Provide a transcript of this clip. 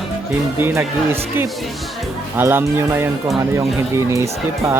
Hindi nag-i-skip. Alam nyo na yan kung ano yung hindi ni-skip ha.